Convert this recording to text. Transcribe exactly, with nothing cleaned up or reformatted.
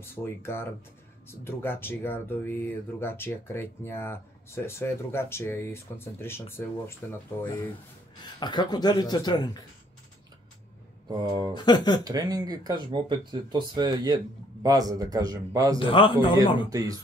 Svoj gard, drugačiji gardovi, drugačija kretnja, sve, sve je drugačije i skoncentrišem se uopšte na to i A kako delite trening? Pa, trening, kažem, opet to sve je baza, da kažem, baza, Da, to jedno te isto.